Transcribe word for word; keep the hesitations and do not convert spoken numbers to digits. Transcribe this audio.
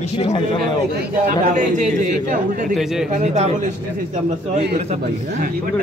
এই যে এই যে এটা উল্টা দিকে। এখানে ডাবল স্টিচ আমরা সবাই দেখতে পাই, হ্যাঁ।